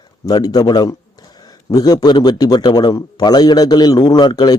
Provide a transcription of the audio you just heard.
நடித்த படம் மிக பெரும் வெற்றி பெற்ற படம். பல இடங்களில் 100 நாட்களை